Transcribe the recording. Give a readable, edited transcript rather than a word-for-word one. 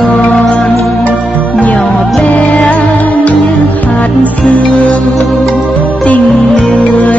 Nhỏ bé như hạt sương, tình người.